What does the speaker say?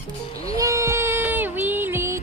Yay! We